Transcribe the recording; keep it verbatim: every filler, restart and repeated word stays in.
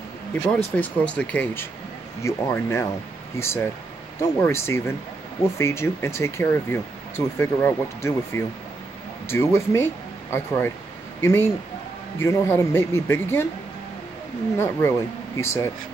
He brought his face close to the cage. You are now, he said. Don't worry, Steven. We'll feed you and take care of you till we figure out what to do with you. Do with me? I cried. You mean you don't know how to make me big again? Not really, he said.